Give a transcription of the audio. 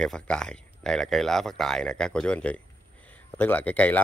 Cây phát tài, đây là cây lá phát tài nè các cô chú anh chị. Tức là cái cây lá.